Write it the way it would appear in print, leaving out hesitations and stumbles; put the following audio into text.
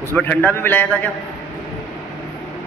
उसमें ठंडा भी मिलाया था क्या?